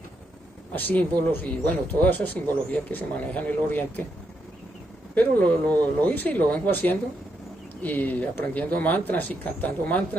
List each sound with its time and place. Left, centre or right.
0.7 s speech: left
5.1 s speech: left